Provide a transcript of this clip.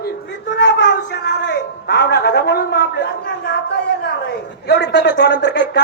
मी तुला भाव येणार आहे. भावना कसा बोलून मग आपले? त्यांना नाता येणार आहे. एवढी तब्येत होण्यानंतर काही.